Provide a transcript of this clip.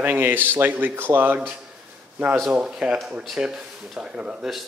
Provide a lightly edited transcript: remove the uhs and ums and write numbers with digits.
Having a slightly clogged nozzle, cap, or tip. I'm talking about this.